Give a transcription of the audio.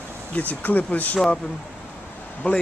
Get your clippers sharpened.